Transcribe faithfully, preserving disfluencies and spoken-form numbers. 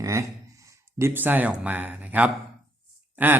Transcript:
เห็นไหม diff ไส้ออกมานะครับ อ่า